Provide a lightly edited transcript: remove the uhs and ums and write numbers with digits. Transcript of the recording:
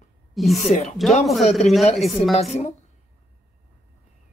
y 0. Ya vamos a determinar ese máximo.